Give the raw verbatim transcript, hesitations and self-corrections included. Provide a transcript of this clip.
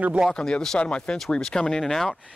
Block on the other side of my fence where he was coming in and out.